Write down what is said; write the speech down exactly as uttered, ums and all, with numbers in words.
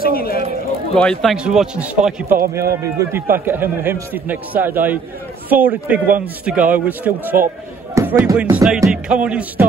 Right, thanks for watching Spiky Barmy Army. We'll be back at Hemel Hempstead next Saturday. Four of the big ones to go. We're still top. Three wins needed. Come on, you Stars.